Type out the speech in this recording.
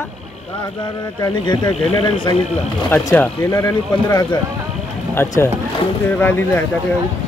10,000 त्यांनी घेणाऱ्यांनी सांगितलं. देणाऱ्यांनी 15,000. म्हणून ते राहिलेले आहे. त्या.